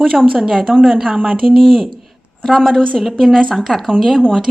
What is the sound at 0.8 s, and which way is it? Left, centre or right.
Speech, centre.